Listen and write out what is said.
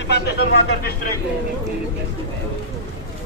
Patterson Water District.